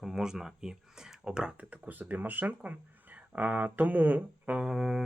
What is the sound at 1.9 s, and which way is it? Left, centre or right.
Speech, right.